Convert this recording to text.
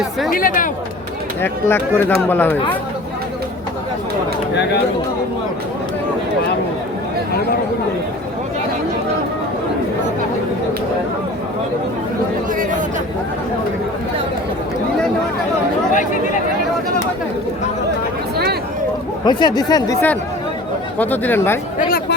1 লাখ করে দাম বলা হয়েছে। হয়েছে, দিছেন দিছেন। কত দিলেন ভাই?